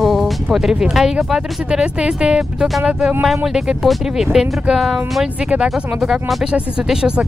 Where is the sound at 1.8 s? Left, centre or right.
Right.